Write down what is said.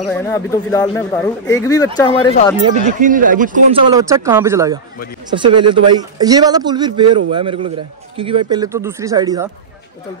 है ना। अभी तो फिलहाल मैं बता रहा हूँ एक भी बच्चा हमारे साथ नहीं है, अभी दिख ही नहीं रहा है कि कौन सा वाला बच्चा कहाँ पे चला गया। सबसे पहले तो भाई ये वाला पुल भी रिपेयर हुआ है मेरे को लग रहा है, क्योंकि भाई पहले तो दूसरी साइड ही था। तो चलते।